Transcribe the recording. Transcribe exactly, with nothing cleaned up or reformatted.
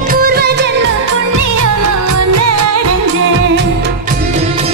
பூர்வ ஜென்ம புண்ணியமா ஒன்ன அடைஞ்சேன்.